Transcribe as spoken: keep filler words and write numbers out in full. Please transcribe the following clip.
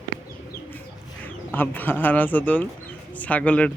আব্বা আর আসাদুল ছাগলের।